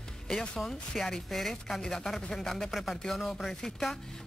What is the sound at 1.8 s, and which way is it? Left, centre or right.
Speech, centre.